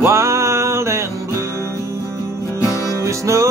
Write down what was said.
Wild and blue, it's no.